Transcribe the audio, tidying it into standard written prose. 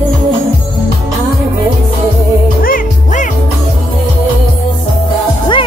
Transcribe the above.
Run, run, run.